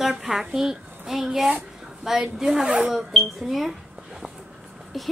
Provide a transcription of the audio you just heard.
Start packing, and yeah, but I do have a little things in here.